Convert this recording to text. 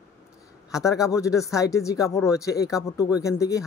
হাতার কাপড় যেটা সাইডে যে কাপড় রয়েছে এই কাপড়টুকু এখান থেকে।